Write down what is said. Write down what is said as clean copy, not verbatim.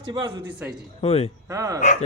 बाजू दिसायची. होय. हा.